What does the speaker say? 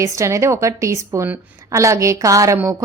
Paste అనేది 1 tea spoon, అలాగే కారము.